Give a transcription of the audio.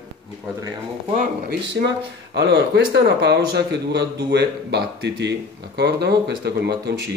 Inquadriamo qua, bravissima. Allora, questa è una pausa che dura due battiti, d'accordo? Questa col mattoncino.